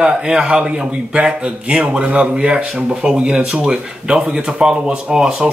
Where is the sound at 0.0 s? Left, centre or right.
Centre.